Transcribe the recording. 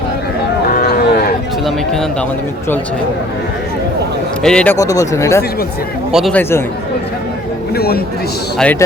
ছিলাম এখানে দামাদামি চলছে। এটা কত বলছেন? এটা কত চাইছেন উনি? 29। আর এটা?